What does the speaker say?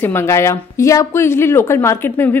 से मंगाया। ये आपको easily local market में भी